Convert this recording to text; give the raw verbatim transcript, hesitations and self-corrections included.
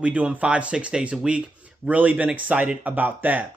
We do them five, six days a week. Really been excited about that.